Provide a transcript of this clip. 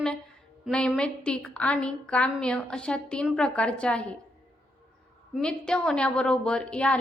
नैमित्तिक आणि काम्य अशा तीन प्रकारच्या आहे. नित्य होण्याबरोबर या.